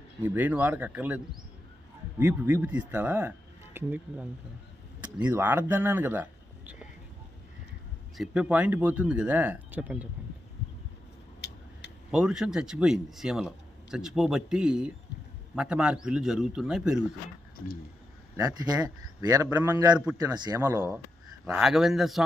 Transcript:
నీ బ్రెయిన్ వాడక అక్కర్లేదు. వీపు వీపు తీస్తావా? కిందికి. నీది వాడద్దన్నాను కదా, చెప్పే పాయింట్ పోతుంది కదా. చెప్పండి చెప్పండి. పౌరుషం చచ్చిపోయింది సీమలో. చచ్చిపోబట్టి మత మార్పిళ్ళు జరుగుతున్నాయి, పెరుగుతున్నాయి. లేకపోతే వీరబ్రహ్మం గారు పుట్టిన సీమలో రాఘవేంద్ర స్వామి.